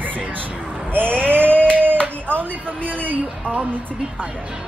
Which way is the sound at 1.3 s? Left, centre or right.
Right.